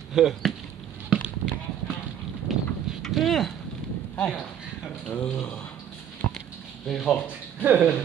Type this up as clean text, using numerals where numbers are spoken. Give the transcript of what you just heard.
はい。Very hot.